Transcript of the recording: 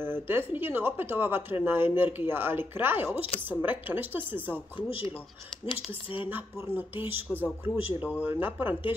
Definitivno opet ova vatrena energija, ali kraj, ovo što sam rekla, nešto se zaokružilo, nešto se naporno, teško zaokružilo, naporan, težak.